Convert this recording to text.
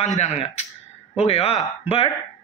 பாஞ்சிட்டானுங்க, ஓகேவா? பட்